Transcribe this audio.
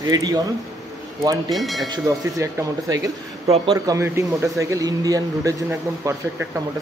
রেডিয়ন 110, 110 সিসির একটা motorcycle, proper commuting motorcycle, Indian রোডের জন্য একদম পারফেক্ট একটা মোটর।